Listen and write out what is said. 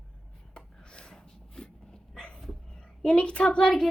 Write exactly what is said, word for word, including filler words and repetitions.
Yeni kitaplar.